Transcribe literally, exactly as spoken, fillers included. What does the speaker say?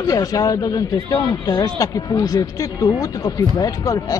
Wiesz, ja do dentysty, on też taki półżywczyk, tu, tylko piweczko.